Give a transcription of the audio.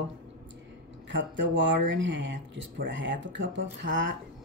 Cut the water in half. Just put a half a cup of hot